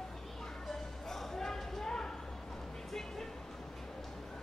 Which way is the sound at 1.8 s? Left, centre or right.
Centre.